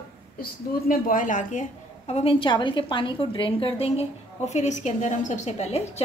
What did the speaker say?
इस दूध में बॉयल आ गया है। अब हम इन चावल के पानी को ड्रेन कर देंगे और फिर इसके अंदर हम सबसे पहले।